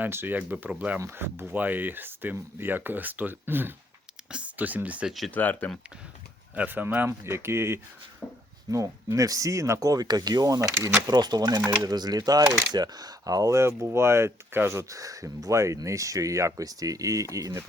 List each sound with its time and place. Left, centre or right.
0.0 s speech: right
0.9 s speech: right
5.0 s speech: centre
5.3 s speech: left
6.6 s speech: right
7.1 s speech: right
8.2 s a sound: centre
8.7 s speech: right
11.0 s speech: right
12.4 s speech: right
12.7 s speech: right